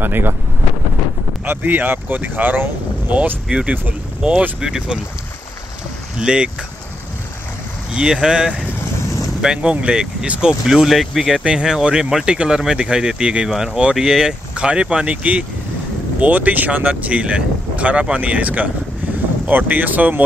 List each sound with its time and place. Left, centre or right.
0.0 s speech: right
1.4 s speech: right
3.4 s speech: centre
6.1 s speech: centre
7.9 s speech: centre
10.5 s speech: centre; by 20.2 s right